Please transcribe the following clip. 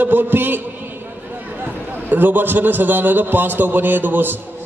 Ball pi Robertson Sadananda pass tawbani adubu.